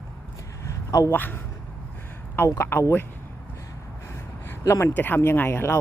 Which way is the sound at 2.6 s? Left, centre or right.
Left.